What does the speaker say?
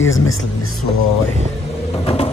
Izmislili su ovaj.